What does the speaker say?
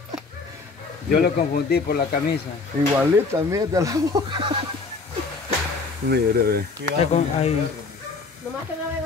Yo lo confundí por la camisa. Igualita, mira la boca. Mire, ve. Ahí. Nomás que no.